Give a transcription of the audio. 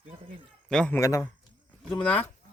No, maganda. Gusto mo na?